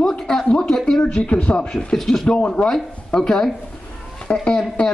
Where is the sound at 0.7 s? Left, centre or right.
Centre.